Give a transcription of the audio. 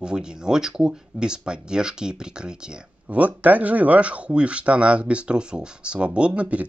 В одиночку, без поддержки и прикрытия. Вот так же и ваш хуй в штанах без трусов свободно.